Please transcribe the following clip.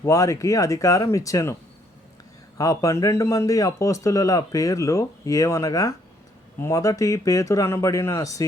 వారికి అధికారం ఇచ్చెను. ఆ 12 మంది అపోస్తుల పేర్లు ఏవనగా, మొదటి పేతురు అనబడిన.